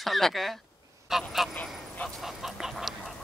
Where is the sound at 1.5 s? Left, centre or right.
Left.